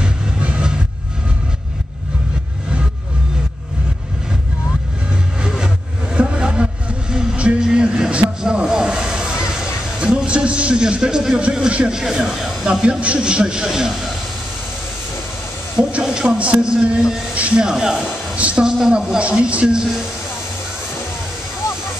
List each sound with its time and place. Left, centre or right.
0.0 s train: right
5.4 s vehicle: centre
8.4 s hiss: centre
11.9 s speech: centre
12.8 s speech: right
15.8 s speech: right
17.3 s speech: right
17.6 s speech: centre